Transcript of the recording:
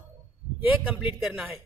ये कंप्लीट करना है।